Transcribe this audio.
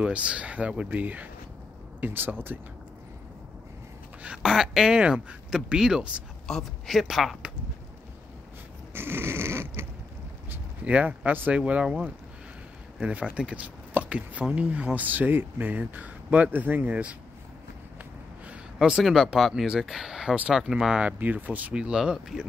Lewis. That would be insulting. I am the Beatles of hip hop. Yeah, I say what I want. And if I think it's fucking funny, I'll say it, man. But the thing is, I was thinking about pop music. I was talking to my beautiful, sweet love, you